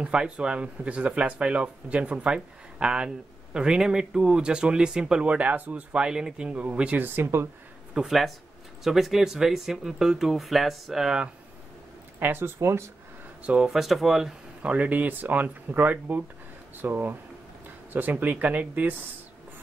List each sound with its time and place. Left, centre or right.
0.0 s speech: centre
7.9 s speech: centre
12.2 s speech: right
13.4 s speech: centre
13.7 s speech: centre
14.6 s speech: centre